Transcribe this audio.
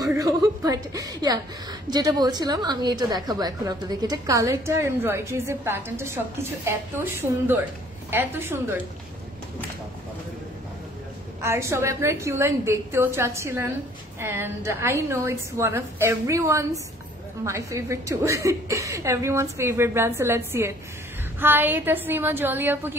But yeah, যেটা বলছিলাম, আমি এটা দেখাবো এখন আপনাদেরকে। এটা কালারটা, এমব্রয়ডারিজ এর প্যাটার্নটা, সবকিছু এত সুন্দর, এত সুন্দর। আর সবাই আপনারা কিউ লাইন দেখতেও চাচ্ছিলেন, and I know it's one of everyone's, my favorite too, everyone's favorite brand, so let's see it. Hi Taslima Jolly আপু, কি।